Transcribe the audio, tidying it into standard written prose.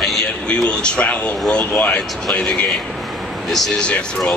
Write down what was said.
And yet we will travel worldwide to play the game. This is, after all,